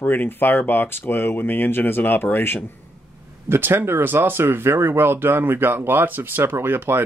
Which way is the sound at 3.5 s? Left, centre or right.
Right.